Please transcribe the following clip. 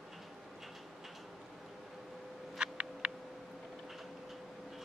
(no speech)